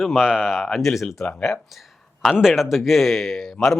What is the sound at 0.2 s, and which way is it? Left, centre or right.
Speech, centre.